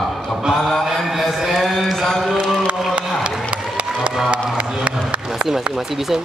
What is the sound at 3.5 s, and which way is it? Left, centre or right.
Run, right.